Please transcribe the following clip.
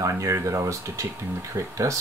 I knew that I was detecting the correct disk.